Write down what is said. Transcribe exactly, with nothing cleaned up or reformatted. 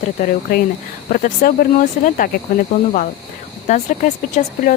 Території України. Проте все обернулося не так, як вони планували. Одна з ракет під час польоту.